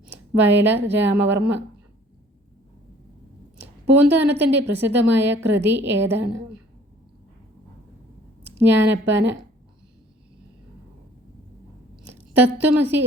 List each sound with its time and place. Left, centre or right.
0.1 s speech: right
3.9 s a woman's voice: centre
4.4 s speech: right
8.4 s speech: right
12.3 s a woman's voice: centre